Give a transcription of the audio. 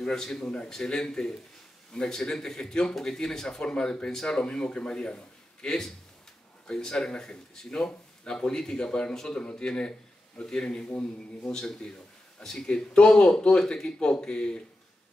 Continuar siendo una excelente gestión porque tiene esa forma de pensar, lo mismo que Mariano, que es pensar en la gente. Si no, la política para nosotros no tiene ningún sentido. Así que todo este equipo que